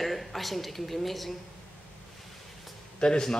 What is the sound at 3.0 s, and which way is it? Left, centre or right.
Speech, centre.